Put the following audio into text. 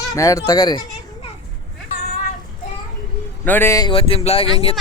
Mad ತಗರಿ. ನೋಡಿ, ಇವತ್ತಿನ blog ಹೆಂಗಿತ್ತು.